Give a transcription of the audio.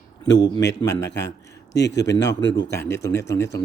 ดูเม็ดมันนะคะ นี่คือเป็นนอกฤดูกาลเนี่ยตรงเนี้ยตรงเนี้ยตรง